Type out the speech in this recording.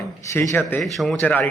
সেই সাথে সমুচার।